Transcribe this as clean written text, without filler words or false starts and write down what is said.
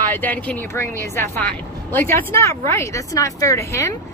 Then can you bring me? Is that fine? Like, that's not right. That's not fair to him.